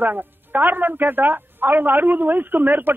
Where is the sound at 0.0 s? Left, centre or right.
Right.